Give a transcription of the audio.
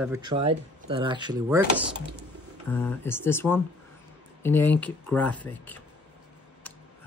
Ever tried that actually works is this one, India Ink Graphic.